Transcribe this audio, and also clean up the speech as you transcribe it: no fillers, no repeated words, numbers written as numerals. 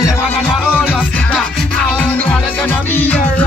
Never gonna hold us down. I know it's gonna be alright.